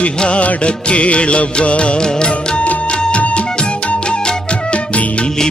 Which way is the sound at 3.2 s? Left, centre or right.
Left.